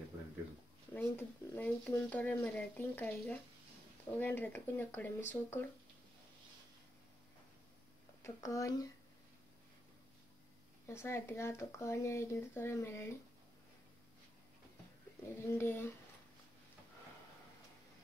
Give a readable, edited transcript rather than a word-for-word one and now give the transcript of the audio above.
Naintwe ntoremerereti nka iga, togendererete konya koremia sokoro, tokonye, Nyasaye tiga atokonye erinde toremereri, erinde.